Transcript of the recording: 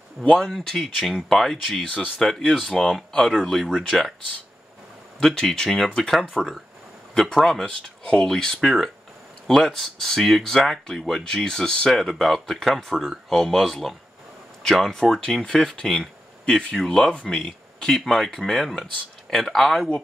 One teaching by Jesus that Islam utterly rejects. The teaching of the Comforter, the promised Holy Spirit. Let's see exactly what Jesus said about the Comforter, O Muslim. John 14:15, If you love me, keep my commandments, and I will